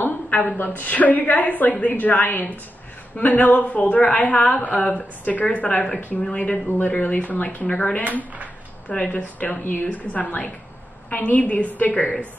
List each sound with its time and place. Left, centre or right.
0.0 s a sound: left
0.6 s a woman's voice: left
7.6 s a woman's voice: centre